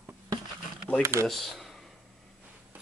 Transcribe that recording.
Like this.